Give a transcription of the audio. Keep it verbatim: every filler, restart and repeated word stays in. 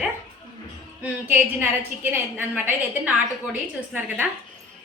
ఉమ్, కేజీన్నర chicken అనమాట. ఇదైతే నాటుకోడి, చూస్తున్నారు కదా.